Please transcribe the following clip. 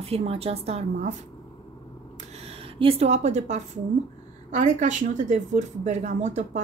Firma aceasta Armaf. Este o apă de parfum, are ca și note de vârf bergamotă,